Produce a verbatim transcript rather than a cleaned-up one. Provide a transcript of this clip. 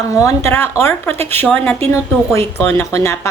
Pangontra or proteksyon na tinutukoy ko. Naku,